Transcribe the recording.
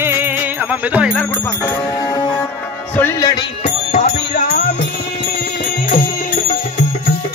அம்மா மெதுவா எல்லாரும் கொடுப்பாங்க. சொல்லடி அபிராமி.